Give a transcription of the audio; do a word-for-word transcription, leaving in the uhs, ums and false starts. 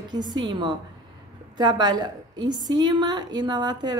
Aqui em cima, ó. Trabalha em cima e na lateral.